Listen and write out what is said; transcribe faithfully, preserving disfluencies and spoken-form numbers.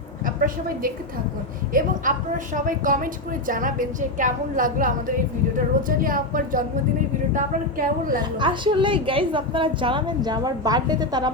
আপনারা সবাই দেখতে থাকুন এবং আপনারা সবাই কমেন্ট করে জানাবেন যে কেমন লাগলো আমাদের এই ভিডিওটা, রোজালি আপার জন্মদিনের ভিডিওটা আপনার কেমন লাগলো। আসলে গাইজ, আপনারা জানাবেন যে আমার বার্থডেতে তারা।